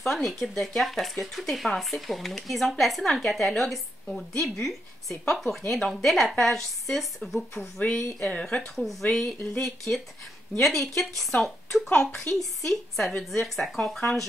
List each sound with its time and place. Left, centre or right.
0.0 s speech: centre
8.2 s a woman's voice: centre
8.7 s a woman's voice: centre